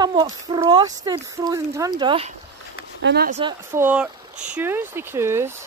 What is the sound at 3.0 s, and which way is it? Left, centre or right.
Speech, right.